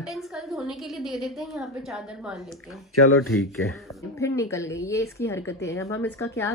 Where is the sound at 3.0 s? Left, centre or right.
Left.